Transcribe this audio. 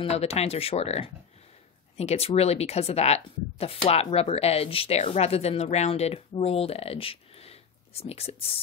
Though the tines are shorter. I think it's really because of that, the flat rubber edge there rather than the rounded rolled edge. This makes it